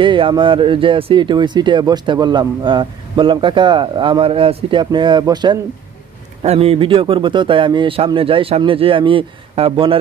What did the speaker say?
আমার যে সিট, ওই সিটে বসতে বললাম। বললাম কাকা আমার সিটে আপনি বসেন, আমি ভিডিও করবো তো, তাই আমি সামনে যাই। সামনে যেয়ে আমি বনার।